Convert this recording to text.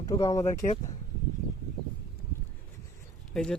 টুকু আমাদের ক্ষেত। এই যে।